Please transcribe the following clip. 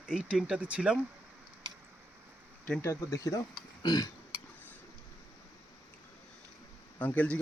এই টেন্টটাতে ছিলাম, টেন্টটা একবার দেখিয়ে দাও। আঙ্কেলজি।